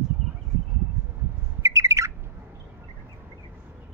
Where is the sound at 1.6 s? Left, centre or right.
Right.